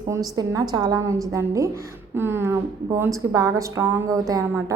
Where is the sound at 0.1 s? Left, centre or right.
Centre.